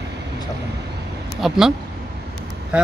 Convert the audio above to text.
ইনশাল্লাহ। আপনার? হ্যাঁ।